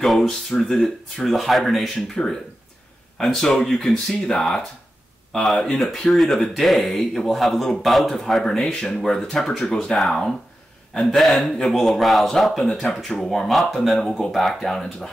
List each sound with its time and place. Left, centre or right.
0.0 s speech: centre
2.2 s speech: centre